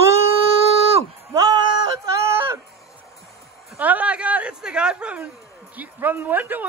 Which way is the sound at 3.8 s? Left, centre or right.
Centre.